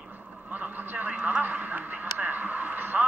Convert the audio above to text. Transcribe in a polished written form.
まだ立ち上がり7分になっていません。さあ。